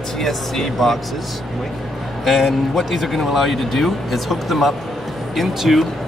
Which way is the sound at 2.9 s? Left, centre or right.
Centre.